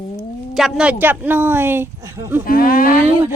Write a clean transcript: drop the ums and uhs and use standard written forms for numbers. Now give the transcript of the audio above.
จับหน่อยจับหน่อยอื้อหือ